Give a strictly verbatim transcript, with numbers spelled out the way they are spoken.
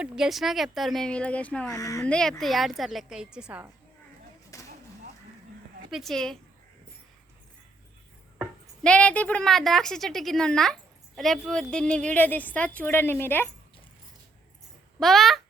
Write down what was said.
గెలిచినాక చెప్తారు మేము ఇలా గెలిచినామని. ముందే చెప్తే యాడుతారు లెక్క ఇచ్చేసా పిచ్చి. నేనైతే ఇప్పుడు మా ద్రాక్ష చెట్టు కింద ఉన్నా. రేపు దీన్ని వీడియో తీస్తా, చూడండి మీరే. బావా.